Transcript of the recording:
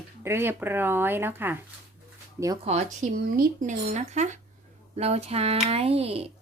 เรียบร้อยแล้วค่ะ เดี๋ยวขอชิมนิดนึงนะคะ เราใช้